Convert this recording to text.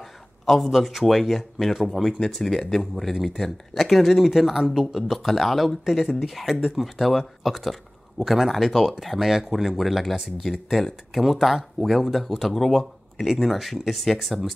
أفضل شوية من ال 400 nits اللي بيقدمهم الريدمي 10، لكن الريدمي 10 عنده الدقة الأعلى وبالتالي هتديك حده محتوى أكتر، وكمان عليه طبقه حماية Corning Gorilla Glass الجيل الثالث. كمتعه وجوده وتجربه ال A22s يكسب.